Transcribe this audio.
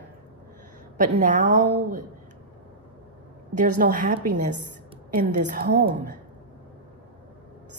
But now there's no happiness in this home.